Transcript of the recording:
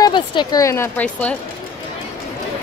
Grab a sticker and a bracelet.